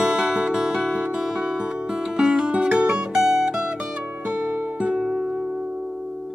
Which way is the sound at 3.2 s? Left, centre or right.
Centre.